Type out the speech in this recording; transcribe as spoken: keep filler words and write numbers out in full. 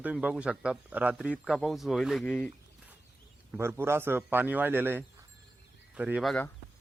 तुम्ही बघू शकतात, रात्री इतका पाऊस होईल की भरपूर असं पाणी वाहिलेलं आहे. तर हे बघा.